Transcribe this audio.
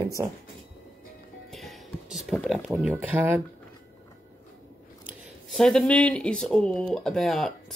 Cancer. Just pop it up on your card. So the moon is all about